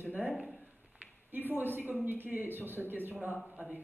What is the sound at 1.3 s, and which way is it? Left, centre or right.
A woman's voice, right.